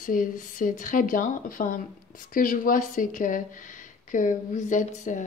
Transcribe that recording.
C'est très bien. Enfin, ce que je vois, c'est que vous êtes